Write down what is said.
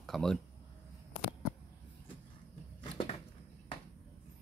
Cảm ơn.